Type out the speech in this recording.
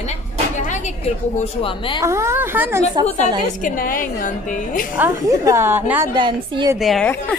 Ja hänkin kyllä puhuu suomea. Ah, hän on Me puhutaan saksalainen. Keskenään englantia. Ah, hyvä. Now then, see you there.